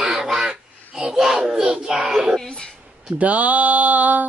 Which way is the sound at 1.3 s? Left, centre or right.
Centre.